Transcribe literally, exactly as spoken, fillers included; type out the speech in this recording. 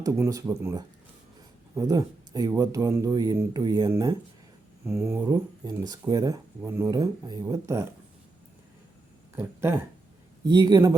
ಗುಣಿಸ್ಬೇಕು ನೋಡ, ಹೌದು. ಐವತ್ತೊಂದು ಇಂಟು ಎನ್ ಮೂರು ಎನ್ ಸ್ಕ್ವೇರ ಒಂದುನೂರ ಐವತ್ತಾರು, ಕರೆಕ್ಟಾ? ಈಗೇನ.